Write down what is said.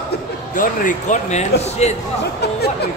Don't record, man. Shit. This is for what?